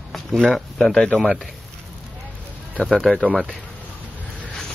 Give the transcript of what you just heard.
Una planta de tomate. Esta planta de tomate.